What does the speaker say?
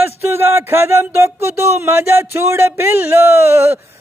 మస్తుగా కదం తొక్కుతూ మజా చూడ పిల్లో.